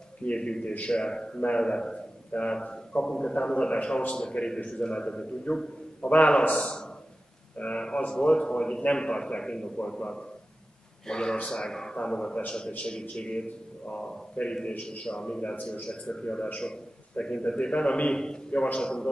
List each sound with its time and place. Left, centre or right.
0.2 s a man's voice: left